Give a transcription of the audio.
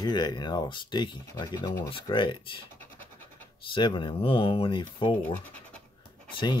Here acting all sticky, like it don't want to scratch. 7 and 1, we need 4. 10.